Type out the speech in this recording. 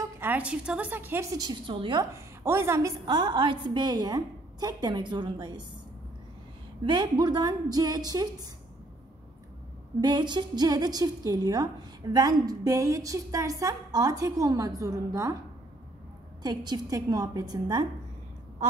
Eğer çift alırsak hepsi çift oluyor. O yüzden biz A artı B'ye tek demek zorundayız. Ve buradan C çift, B çift, C de çift geliyor. Ben B'ye çift dersem A tek olmak zorunda. Tek çift tek muhabbetinden.